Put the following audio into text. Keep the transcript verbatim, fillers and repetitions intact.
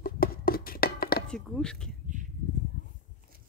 Потягушки.